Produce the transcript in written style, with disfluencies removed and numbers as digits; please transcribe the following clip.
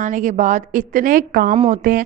आने के बाद इतने काम होते हैं।